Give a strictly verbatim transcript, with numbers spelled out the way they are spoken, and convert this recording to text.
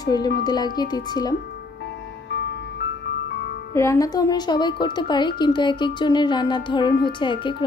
শরীরের মধ্যে লাগিয়ে দিচ্ছিলাম। রান্না তো আমরা সবাই করতে পারি, কিন্তু এক একজনের রান্নার ধরন হচ্ছে এক এক।